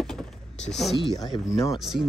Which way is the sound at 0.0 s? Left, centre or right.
Centre.